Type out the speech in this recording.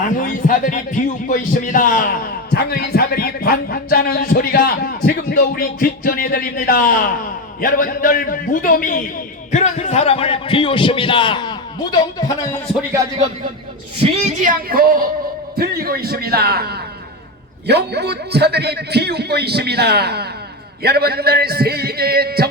장의사들이 비웃고 있습니다. 장의사들이 관짜는 소리가 지금도 우리 귓전에 들립니다. 여러분들 무덤이 그런 사람을 비웃습니다. 무덤 파는 소리가 지금 쉬지 않고 들리고 있습니다. 연구차들이 비웃고 있습니다. 여러분들 세계의